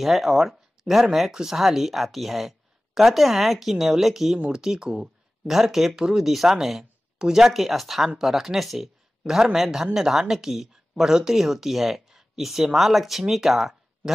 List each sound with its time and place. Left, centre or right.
0.0 s speech: centre